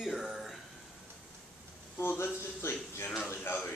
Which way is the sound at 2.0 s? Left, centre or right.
Left.